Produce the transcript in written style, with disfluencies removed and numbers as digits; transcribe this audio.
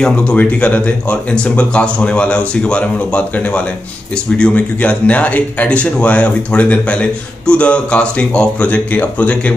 हम लोग तो वेट ही कर रहे थे और एंसेंबल कास्ट होने वाला है, उसी के बारे में हम लोग बात करने वाले हैं इस वीडियो में, क्योंकि आज नया एक एडिशन हुआ है अभी थोड़े देर पहले to the casting of Project K। अब प्रोजेक्ट के।